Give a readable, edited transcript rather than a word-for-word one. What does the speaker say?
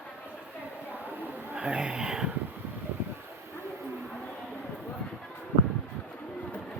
Ay.